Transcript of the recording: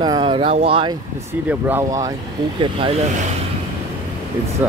Rawai, the city of Rawai, Phuket, Thailand. It's